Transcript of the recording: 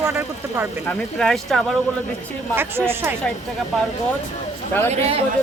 Order করতে পারবেন। আমি প্রাইসটা আবারও বলে দিচ্ছি, মাত্র 160। 160 টাকা পার গজ। যারা 20 গজের।